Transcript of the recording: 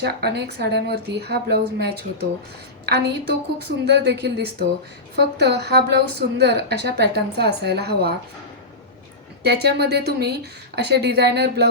अनेक साड्यांवरती हा blouse match होतो आणि तो खूप सुंदर देखील दिसतो. फक्त हा ब्लाऊज सुंदर अशा पॅटर्नचा असायला हवा. त्याच्यामध्ये तुम्ही असे डिझायनर ब्लाऊज.